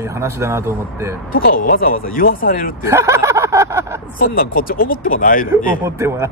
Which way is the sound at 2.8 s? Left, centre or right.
Centre.